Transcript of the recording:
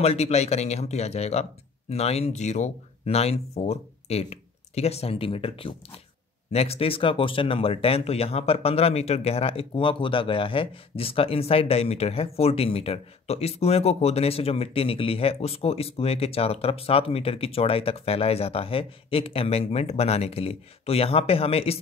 Multiply करेंगे हम तो यह आ जाएगा 90948, ठीक है, centimetre cube. Next है इसका क्वेश्चन नंबर 10। तो यहाँ पर 15 मीटर गहरा एक कुआं खोदा गया है जिसका इनसाइड डायमीटर है 14 मीटर। तो इस कुएं को खोदने से जो मिट्टी निकली है उसको इस कुएं के चारों तरफ 7 मीटर की चौड़ाई तक फैलाया जाता है एक एम्बैंकमेंट बनाने के लिए। तो यहाँ पे हमें इस